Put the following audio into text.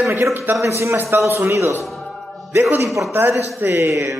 Me quiero quitar de encima a Estados Unidos. Dejo de importar.